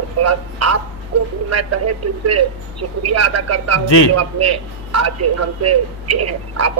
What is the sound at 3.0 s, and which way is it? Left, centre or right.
A man's voice, right.